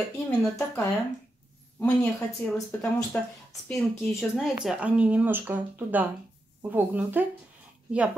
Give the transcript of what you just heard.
Именно такая мне хотелось, потому что спинки еще, знаете, они немножко туда вогнуты. Я